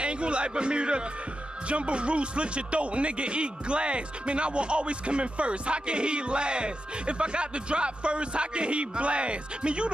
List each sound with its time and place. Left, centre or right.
0.0 s a man's voice: right